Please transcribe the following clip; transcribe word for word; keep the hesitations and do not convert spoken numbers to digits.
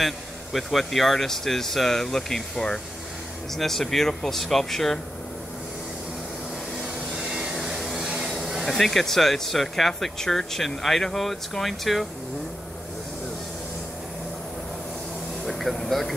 With what the artist is uh, looking for. Isn't this a beautiful sculpture? I think it's a, it's a Catholic church in Idaho it's going to. Mm-hmm. Yes, it is. The Kentucky.